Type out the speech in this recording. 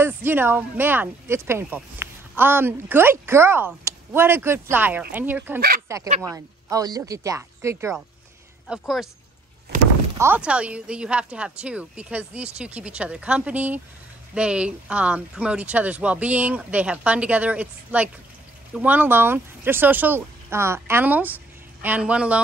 You know, man, it's painful. Good girl. What a good flyer. And here comes the second one. Oh, look at that. Good girl. Of course, I'll tell you that you have to have two because these two keep each other company. They promote each other's well-being. They have fun together. It's like one alone. They're social animals, and one alone.